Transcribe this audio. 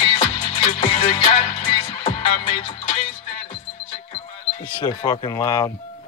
It's so fucking loud.